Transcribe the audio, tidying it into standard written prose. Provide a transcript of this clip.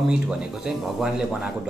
मिट भनेको चाहिँ भगवान्ले बनाएको।